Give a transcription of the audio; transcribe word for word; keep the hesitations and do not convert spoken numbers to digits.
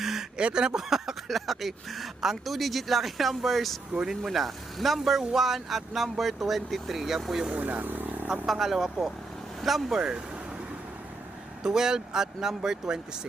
Ito na po mga kalaki. Ang two-digit lucky numbers, kunin mo na. Number one at number twenty-three. Yan po yung una. Ang pangalawa po, number twelve at number twenty-six.